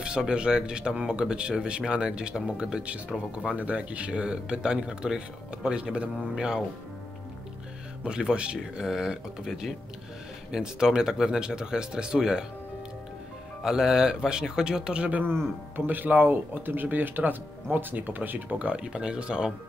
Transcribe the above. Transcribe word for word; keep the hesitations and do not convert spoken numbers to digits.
W sobie, że gdzieś tam mogę być wyśmiany, gdzieś tam mogę być sprowokowany do jakichś pytań, na których odpowiedź nie będę miał możliwości odpowiedzi. Więc to mnie tak wewnętrznie trochę stresuje. Ale właśnie chodzi o to, żebym pomyślał o tym, żeby jeszcze raz mocniej poprosić Boga i Pana Jezusa o